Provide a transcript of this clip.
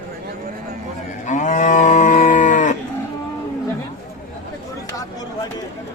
দেখেন।